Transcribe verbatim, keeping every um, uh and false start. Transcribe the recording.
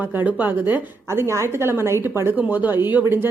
கடுப்பாகுது. அது ஞாயிற்றுக்கிழமை நைட்டு படுக்கும் போது ஐயோ விடிஞ்சா.